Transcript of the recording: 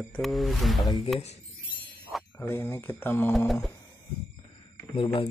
Jumpa lagi guys. Kali ini kita mau berbagi.